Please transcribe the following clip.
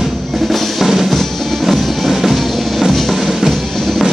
(no speech)